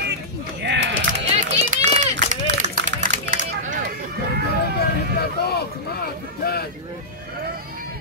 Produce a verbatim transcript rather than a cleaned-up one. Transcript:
Yeah. Yeah, Damien! Get in there and hit that ball. Come on, protect.